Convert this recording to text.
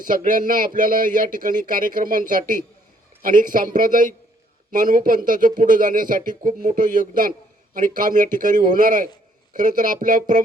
सगळ्यांना आपल्याला या ठिकाणी कार्यक्रमांसाठी आणि एक सांप्रदायिक मानवपंथाचं पुढे जाण्यासाठी खूप मोठं योगदान आणि काम या ठिकाणी होणार आहे. खरं तर आपल्या.